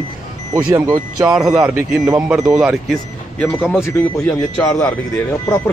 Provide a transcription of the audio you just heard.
पोशी हमको 4000 रुपये की, नवंबर 2021। ये मुकम्मल सीटों की पोशी हम ये 4000 रुपये की दे रहे हैं। प्रॉपर।